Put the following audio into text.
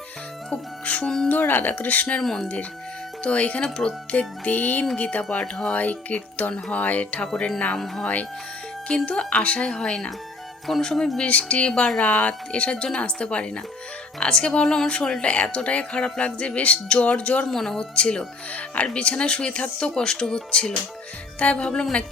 খুব সুন্দর রাধাকৃষ্ণের মন্দির। তো এখানে প্রত্যেক দিন গীতা পাঠ হয়, কীর্তন হয়, ঠাকুরের নাম হয়, কিন্তু আশাই হয় না। কোনো সময় বৃষ্টি বা রাত এসার জন্য আসতে পারি না। আজকে ভাবলাম আমার শরীরটা এতটাই খারাপ লাগছে, বেশ জ্বর জ্বর মনে হচ্ছিল, আর বিছানায় শুয়ে থাকতেও কষ্ট হচ্ছিল। তাই ভাবলাম না।